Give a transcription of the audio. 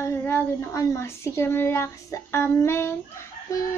Lagi noon, mga sige malakas sa amin.